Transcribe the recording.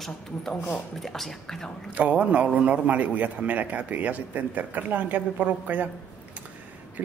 Osattu, mutta onko miten asiakkaita ollut? On ollut, normaali uijathan meillä käypi ja sitten terkkarillahan kävi porukka ja.